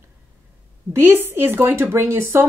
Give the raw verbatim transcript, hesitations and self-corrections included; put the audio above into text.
This is going to bring you so